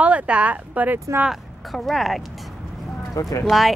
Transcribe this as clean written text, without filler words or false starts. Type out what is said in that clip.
Call it that, but it's not correct. It's okay.